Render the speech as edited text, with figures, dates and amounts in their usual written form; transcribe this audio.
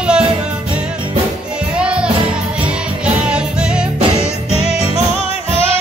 Ruler of everything. Let's lift his name on high.